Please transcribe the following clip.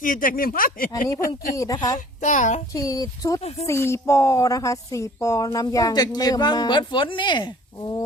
กรีดจากนี่มานี่ อันนี้เพิ่งกรีดนะคะ จ้า ฉีดชุด4ปอนะคะ4ปอน้ำยาง จะกรีด เริ่มมา ว่างเบิดฝนนี่ โอ้